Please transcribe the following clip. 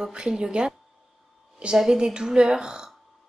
Repris le yoga, j'avais des douleurs.